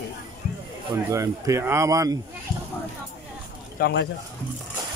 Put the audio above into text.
Von seinem PR-Mann. จองเลยใช่ไหม